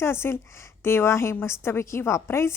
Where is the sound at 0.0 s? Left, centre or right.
Left.